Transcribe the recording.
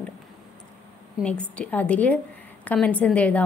Next അതിൽ comments എന്ത് എഴുതാം?